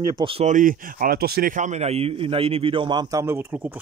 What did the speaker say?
Mě poslali, ale to si necháme na jiný video, mám tamhle od kluku.